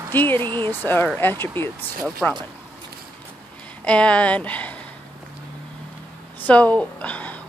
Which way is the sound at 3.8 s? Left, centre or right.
Centre.